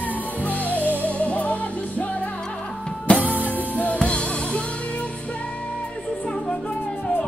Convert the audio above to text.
Pode chorar, pode chorar. Chore os pés do Salvador.